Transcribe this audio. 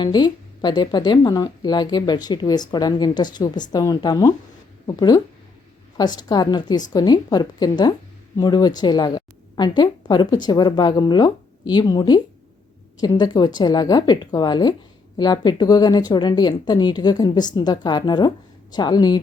అండి. పదే పదే మనం ఇలాగే బెడ్షీట్ వేసుకోవడానికి ఇంట్రెస్ట్ చూపిస్తూ ఉంటాము. ఇప్పుడు ఫస్ట్ కార్నర్ తీసుకొని పరుపు కింద ముడి వచ్చేలాగా, అంటే పరుపు చివరి భాగంలో ఈ ముడి కిందకి వచ్చేలాగా పెట్టుకోవాలి. ఇలా పెట్టుకోగానే చూడండి ఎంత నీట్గా కనిపిస్తుందో కార్నరు, చాలా నీట్.